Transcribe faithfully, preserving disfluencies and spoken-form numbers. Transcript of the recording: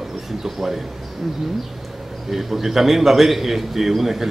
doscientos cuarenta. Uh-huh. Eh, porque también va a haber este, un ejercicio.